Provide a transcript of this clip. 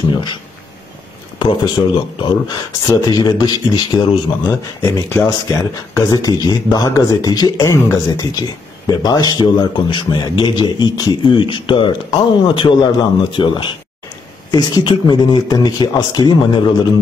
Profesör doktor, strateji ve dış ilişkiler uzmanı, emekli asker, gazeteci, daha gazeteci, en gazeteci. Ve başlıyorlar konuşmaya. Gece 2, 3, 4 anlatıyorlar da anlatıyorlar. Eski Türk medeniyetlerindeki askeri manevraların